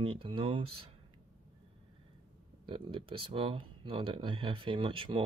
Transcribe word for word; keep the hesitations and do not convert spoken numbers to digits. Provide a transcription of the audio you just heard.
Need the nose, the lip as well, now that I have a much more